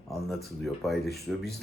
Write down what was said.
Anlatılıyor, paylaşılıyor. Biz